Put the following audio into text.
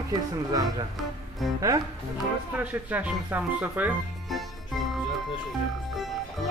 Kesiniz amca. He? Nasıl tıraş edeceksin şimdi sen Mustafa'yı? Çok güzel tıraş olacak Mustafa.